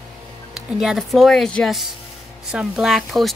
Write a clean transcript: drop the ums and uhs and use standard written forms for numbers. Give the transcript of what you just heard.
And yeah, the floor is just some black post.